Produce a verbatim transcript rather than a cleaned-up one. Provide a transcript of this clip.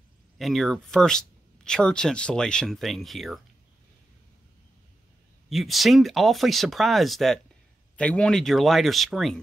In your first church installation thing here, you seemed awfully surprised that they wanted your lighter screen.